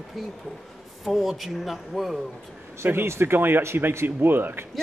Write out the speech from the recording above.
People forging that world. So he's the guy who actually makes it work.